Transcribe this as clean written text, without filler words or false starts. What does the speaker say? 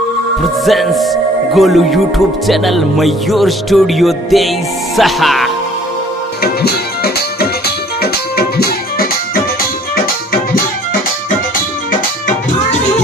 Presents Golu YouTube channel Mayur Studio Dei Saha.